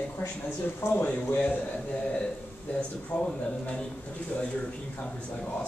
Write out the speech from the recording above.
Question, as you're probably aware, there's the problem that in many particular European countries like